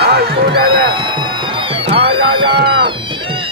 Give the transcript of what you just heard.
لالا.